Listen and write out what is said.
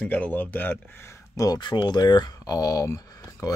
Gotta love that little troll there. Go